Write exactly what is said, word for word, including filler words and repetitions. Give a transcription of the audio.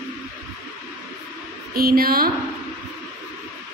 In a.